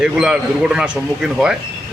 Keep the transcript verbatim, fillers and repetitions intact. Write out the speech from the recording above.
এগুলার দুর্ঘটনার সম্মুখীন হয়।